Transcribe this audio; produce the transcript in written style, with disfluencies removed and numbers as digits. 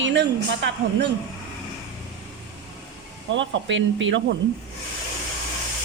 หนึ่งมาตัดหนหนึ่ง เพราะว่าเขาเป็นปีละหน